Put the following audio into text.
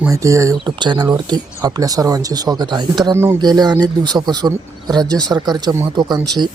माहिती या यूट्यूब चॅनलवरती आपल्या सर्वांचे स्वागत आहे. मित्रांनो, गेल्या अनेक दिवसापासून राज्य सरकारच्या महत्त्वाकांक्षी.